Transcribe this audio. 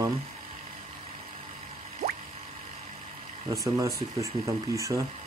Mam. SMS-y ktoś mi tam pisze.